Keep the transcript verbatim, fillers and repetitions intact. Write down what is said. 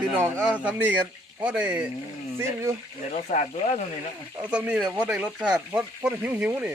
พี่น้องเอ้าซ้ำนี่กันพอได้ซิมอยู่ เดี๋ยวรสชาติตัวตรงนี้เนาะ เอาซ้ำนี่เนี่ยพอได้รสชาติพอพอได้หิวหิวๆนี่